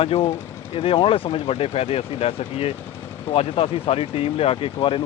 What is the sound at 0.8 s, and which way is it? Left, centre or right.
Speech, left.